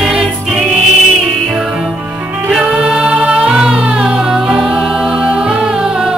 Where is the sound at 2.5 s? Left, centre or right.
Centre.